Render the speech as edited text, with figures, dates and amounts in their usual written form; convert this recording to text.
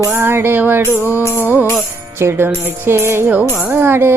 వాడెవడు, చెడును చేయు వాడే.